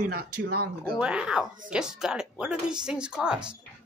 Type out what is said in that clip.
Not too long ago. Wow, just got it. What do these things cost?